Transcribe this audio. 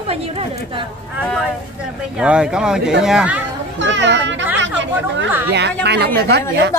Rồi, cảm ơn chị nha. Dạ, bài nào cũng được hết. Dạ.